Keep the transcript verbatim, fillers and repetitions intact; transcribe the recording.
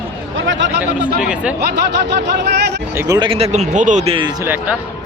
একটা গরু ছুটে গেছে। এই গরুটা কিন্তু একদম ভোদও দিয়ে দিয়েছিল একটা।